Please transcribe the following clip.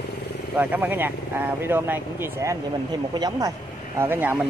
Rồi cảm ơn cả nhà. Video hôm nay cũng chia sẻ anh chị mình thêm một cái giống thôi. Cái nhà mình.